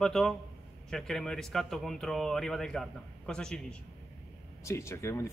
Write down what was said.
Sabato cercheremo il riscatto contro Riva del Garda. Cosa ci dici? Sì, cercheremo di